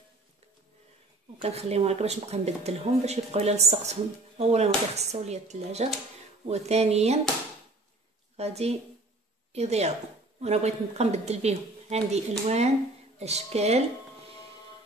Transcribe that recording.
وكنخليهم هكا باش نبقى نبدلهم باش يبقاو الا لصقتهم. اولا غادي يخسروا ليا الثلاجة، وثانيا غادي يضيعوا، وأنا بغيت نبقى نبدل بهم. عندي ألوان اشكال.